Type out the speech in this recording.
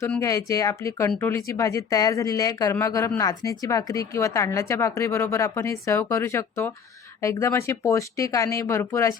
घ्यायचे. आपली कंटोलीची भाजी तयार झालेली आहे. गरमागरम नाचणीची भाकरी किंवा तांदळाच्या भाकरीबरोबर आपण ही सर्व करू शकतो. एकदम अशी पौष्टिक आणि भरपूर अशी.